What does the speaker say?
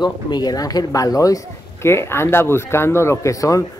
Miguel Ángel Valois, que anda buscando lo que son